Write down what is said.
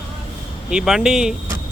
ఈ బండి.